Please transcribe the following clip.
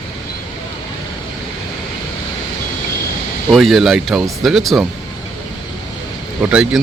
ওই যে light house দেখেছো, ওটাই কিন্তু।